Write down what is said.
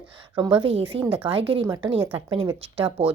ரொம்பவே ஈஸி. இந்த காய்கறி மட்டும் நீங்கள் கட் பண்ணி வச்சுக்கிட்டா போதும்.